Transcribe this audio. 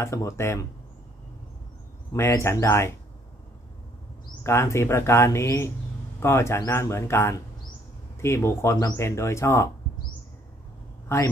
สมุทรเต็ม แม้ฉันใด การสี่ประการนี้ก็ฉันนั้นเหมือนกัน ที่บุคคลบำเพ็ญโดยชอบ ให้